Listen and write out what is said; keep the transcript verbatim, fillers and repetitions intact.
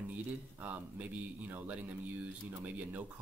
Needed. Um, maybe, you know, letting them use, you know, maybe a no